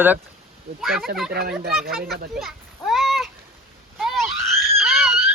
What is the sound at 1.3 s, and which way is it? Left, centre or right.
Speech, right.